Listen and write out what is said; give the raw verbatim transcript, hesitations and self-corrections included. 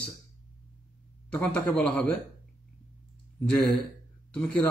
তখন তাকে বলা হবে যে তুমি কি।